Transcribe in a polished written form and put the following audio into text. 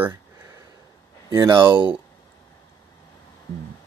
You know,